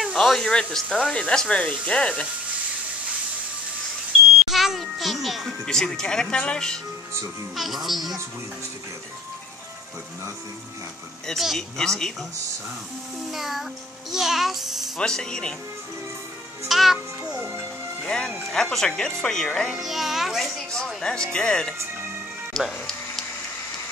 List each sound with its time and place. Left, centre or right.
0.0 s a sound: centre
0.5 s speech: centre
4.4 s a child's voice: centre
5.7 s speech: centre
7.5 s a child's voice: centre
11.3 s speech: centre
13.3 s a child's voice: centre
15.0 s speech: centre
16.6 s a child's voice: centre
17.4 s music: right
18.0 s speech: centre
19.7 s a child's voice: centre
20.7 s speech: centre
22.5 s a child's voice: centre